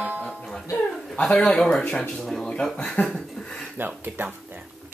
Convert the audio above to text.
Oh, never mind. I thought you were like over a trench or something. I'm like, oh. No, get down from there.